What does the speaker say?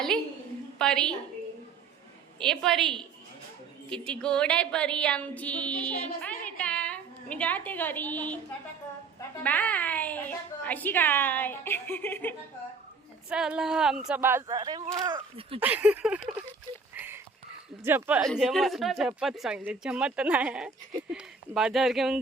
आली परी, ए परी, किती गोड आहे परी आमची. बाय बेटा, मी जाते घरी, बाय. अशी काय, चला, आमचा बाजार आहे मग. जपत सांगते, जमत नाही आहे. बाजार घेऊन.